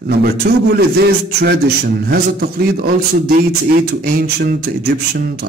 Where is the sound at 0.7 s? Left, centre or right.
Right.